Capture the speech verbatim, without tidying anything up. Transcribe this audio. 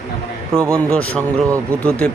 প্রবন্ধ সংগ্রহ বুদ্ধদেব।